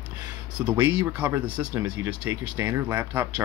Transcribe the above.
So the way you recover the system is you just take your standard laptop charger.